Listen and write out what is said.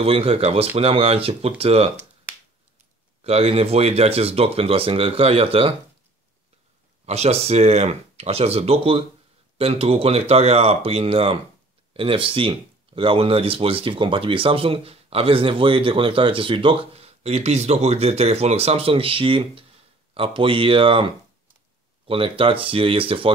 Voi încărca. Vă spuneam la început că are nevoie de acest dock pentru a se încărca. Iată, așa se așează dock-ul. Pentru conectarea prin NFC la un dispozitiv compatibil Samsung, aveți nevoie de conectarea acestui dock. Lipiți dock-uri de telefonuri Samsung și apoi conectați, este foarte